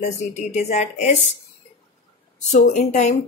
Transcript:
plus dt, it is at S. So in time